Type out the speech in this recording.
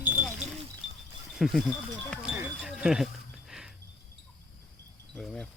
เบอร์แม่